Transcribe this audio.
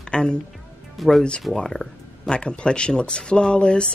and rose water. My complexion looks flawless.